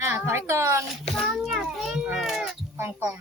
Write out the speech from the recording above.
ถอยก่อน อยากเล่น กองกอง